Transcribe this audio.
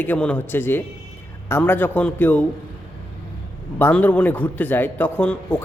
দেখে মনে হচ্ছে যে আমরা যখন কেউ বান্দরবনে ঘুরতে যাই তখন।